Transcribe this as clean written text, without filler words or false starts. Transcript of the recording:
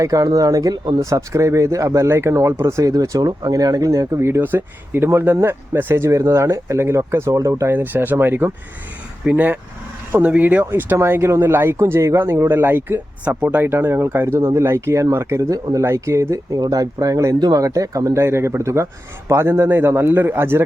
കാണുന്നതാണെങ്കിൽ ഒന്ന് സബ്സ്ക്രൈബ് ചെയ്ത് ആ bell icon all press ചെയ്ത് വെച്ചോളൂ. അങ്ങനെയാണെങ്കിൽ നിങ്ങൾക്ക് വീഡിയോസ് ഇടുമ്പോൾ തന്നെ മെസ്സേജ് വരുന്നതാണ്, അല്ലെങ്കിൽ ഒക്കെ സോൾഡ് ഔട്ട് ആയതിനു ശേഷമായിരിക്കും. പിന്നെ ഒന്ന് വീഡിയോ ഇഷ്ടമായെങ്കിൽ ഒന്ന് ലൈക്കും ചെയ്യുക. നിങ്ങളുടെ ലൈക്ക് സപ്പോർട്ടായിട്ടാണ് ഞങ്ങൾ കരുതുന്നത്. ലൈക്ക് ചെയ്യാൻ മറക്കരുത്. ഒന്ന് ലൈക്ക് ചെയ്ത് നിങ്ങളുടെ അഭിപ്രായങ്ങൾ എന്തുമാകട്ടെ കമൻറ്റായി രേഖപ്പെടുത്തുക. അപ്പോൾ ആദ്യം തന്നെ ഇതാ നല്ലൊരു അജ്രക്.